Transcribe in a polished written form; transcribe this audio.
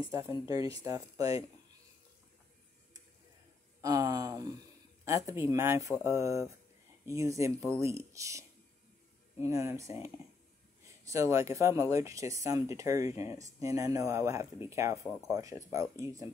Stuff and dirty stuff, but I have to be mindful of using bleach. You know what I'm saying? So, like, if I'm allergic to some detergents, then I know I will have to be careful and cautious about using.